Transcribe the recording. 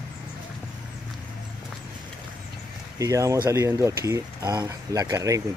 Y ya vamos saliendo aquí a la carrera.